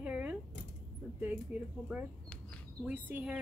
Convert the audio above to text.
Heron, the big beautiful bird. We see